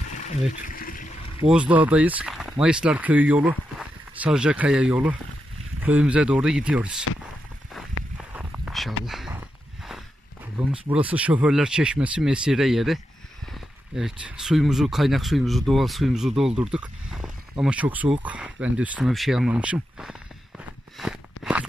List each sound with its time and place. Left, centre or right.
0.7 s boat: left
1.5 s speech: centre
8.4 s a sound: centre
9.0 s speech: centre
10.7 s speech: centre
16.7 s a sound: centre